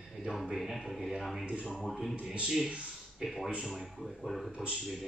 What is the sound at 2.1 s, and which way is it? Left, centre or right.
Speech, right.